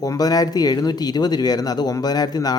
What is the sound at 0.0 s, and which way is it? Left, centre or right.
A man's voice, left.